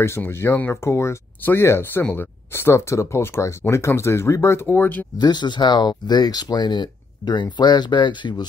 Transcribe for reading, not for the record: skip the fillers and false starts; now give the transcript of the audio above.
Grayson was young, of course. So yeah, similar stuff to the post-crisis. When it comes to his rebirth origin, this is how they explain it during flashbacks. He was